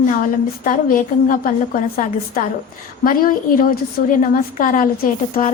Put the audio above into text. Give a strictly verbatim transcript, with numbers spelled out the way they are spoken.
అవలంబిస్తారు. వేగంగా పనులు కొనసాగిస్తారు. మరియు ఈరోజు సూర్య నమస్కారాలు చేయటం ద్వారా.